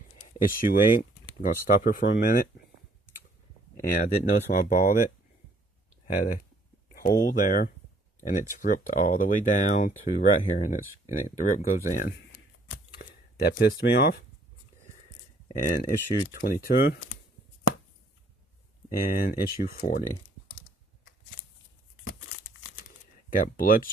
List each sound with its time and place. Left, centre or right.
0.4 s speech: left
3.8 s speech: left
6.9 s a sound: left
7.2 s speech: left
15.4 s speech: centre
16.3 s speech: left
18.9 s speech: left
22.0 s crumpling: left
23.3 s speech: left